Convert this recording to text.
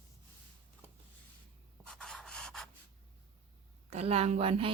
ตารางวันให้